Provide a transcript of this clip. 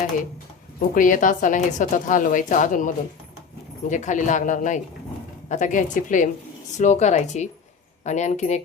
आहे. उकळी येत असताना हे सतत हलवायचं अधूनमधून, म्हणजे खाली लागणार नाही. आता गॅसची फ्लेम स्लो करायची आणि आणखीन एक.